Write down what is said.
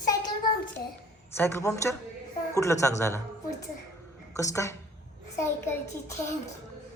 Cycle puncture. Cycle puncture? कुठलं चाक झाला? पुढचं. कस काय? सायकलची चेन.